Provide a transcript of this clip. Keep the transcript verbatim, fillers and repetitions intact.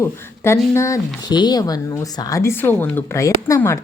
ತನ್ನ ಧ್ಯೇಯವನ್ನು ಸಾಧಿಸುವ ಒಂದು ಪ್ರಯತ್ನ ಮಾಡ್ತಾನೆ.